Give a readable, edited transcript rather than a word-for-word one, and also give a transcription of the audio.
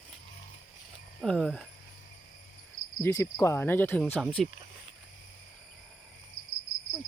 เออ20กว่าน่าจะถึง30